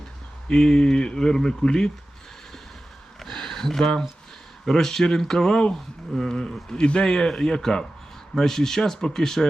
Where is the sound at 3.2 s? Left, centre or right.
Centre.